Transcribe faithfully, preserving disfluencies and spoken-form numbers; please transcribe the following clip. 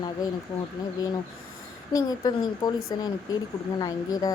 நகை எனக்கு உடனே வேணும். நீங்கள் இப்போ நீங்கள் போலீஸ் தானே, எனக்கு தேடி கொடுங்க, நான் இங்கே தான்.